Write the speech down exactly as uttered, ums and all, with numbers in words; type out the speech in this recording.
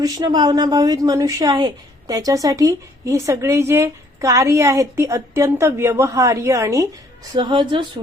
कृष्ण भावनाभावित मनुष्य आहे त्याच्यासाठी हे सगळे जे कार्य आहेत ती अत्यंत व्यवहार्य आणि सहज.